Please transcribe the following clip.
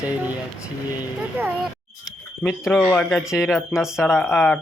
જઈ રહ્યા છીએ. મિત્રો, વાગ્યા છે રાતના 8:30.